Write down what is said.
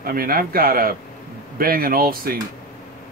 I mean, I've got a Bang & Olufsen.